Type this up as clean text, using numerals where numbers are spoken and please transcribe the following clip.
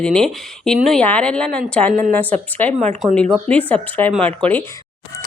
ಇನ್ನು ಯಾರೆಲ್ಲ ನನ್ನ ಚಾನಲ್ನ ಸಬ್ಸ್ಕ್ರೈಬ್ ಮಾಡ್ಕೊಂಡಿಲ್ವೋ, ಪ್ಲೀಸ್ ಸಬ್ಸ್ಕ್ರೈಬ್ ಮಾಡ್ಕೊಳ್ಳಿ.